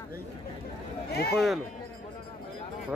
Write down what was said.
30,000.